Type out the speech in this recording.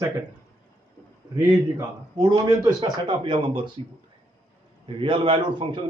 Second range निकालना। Codomain तो इसका set of real numbers ही होता है। Real valued function.